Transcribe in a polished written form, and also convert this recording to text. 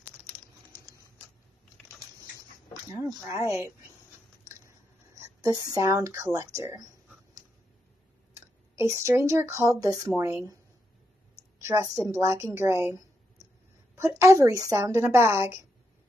All right. The Sound Collector. A stranger called this morning, dressed in black and gray. Put every sound in a bag.